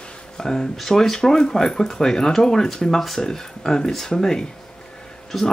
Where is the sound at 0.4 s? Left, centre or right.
Centre.